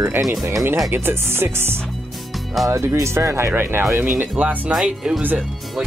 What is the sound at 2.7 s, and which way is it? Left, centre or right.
Speech, right.